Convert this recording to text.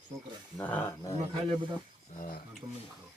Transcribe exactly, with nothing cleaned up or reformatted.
છોકરા. ના ના. તમે ખાઈ લે બધા. હા. હા, તમે ખાઓ.